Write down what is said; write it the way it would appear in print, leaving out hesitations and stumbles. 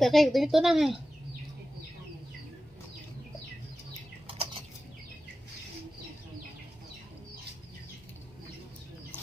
Tes qe kuv tus me tub noj.